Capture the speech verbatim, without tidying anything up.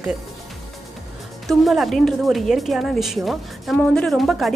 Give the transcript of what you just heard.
தும்மல் அப்படின்றது ஒரு இயற்கையான விஷயம். நம்ம வந்துட்டு ரொம்ப கடி.